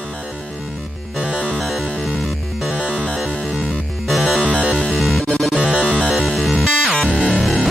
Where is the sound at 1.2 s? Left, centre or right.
Centre.